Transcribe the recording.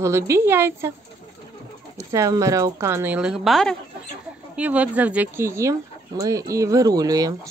Голубі яйця. Це в Араукани і Легбари. І от завдяки їм ми і вирулюємо.